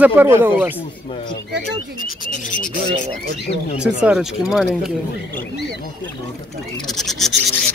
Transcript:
За порода у вас? Цесарочки маленькие.